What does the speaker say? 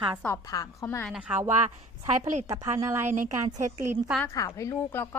สอบถามเข้ามานะคะว่าใช้ผลิตภัณฑ์อะไรในการเช็ดลิ้นฝ้าขาวให้ลูกแล้วก็